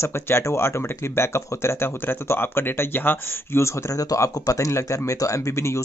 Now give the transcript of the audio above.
का चैट है वो ऑटोमेटिकली बैकअप होते रहता है, तो आपका डेटा यहाँ यूज़ होता रहता है, तो आपको पता नहीं लगता यार मैं तो MB भी नहीं यूज़।